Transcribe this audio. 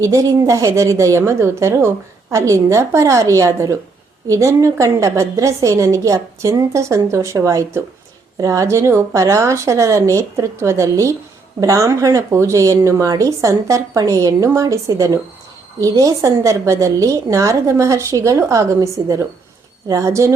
ಇದರಿಂದ ಹೆದರಿದ ಯಮದೂತರು ಅಲ್ಲಿಂದ ಪರಾರಿಯಾದರು. ಇದನ್ನು ಕಂಡ ಭದ್ರಸೇನನಿಗೆ ಅತ್ಯಂತ ಸಂತೋಷವಾಯಿತು. ರಾಜನು ಪರಾಶರರ ನೇತೃತ್ವದಲ್ಲಿ ಬ್ರಾಹ್ಮಣ ಪೂಜೆಯನ್ನು ಮಾಡಿ ಸಂತರ್ಪಣೆಯನ್ನು ಮಾಡಿಸಿದನು. ಇದೇ ಸಂದರ್ಭದಲ್ಲಿ ನಾರದ ಮಹರ್ಷಿಗಳು ಆಗಮಿಸಿದರು. ರಾಜನು.